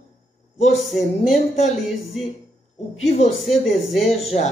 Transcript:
Você mentalize o que você deseja.